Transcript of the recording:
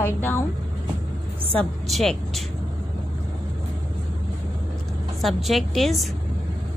Write down subject. Subject is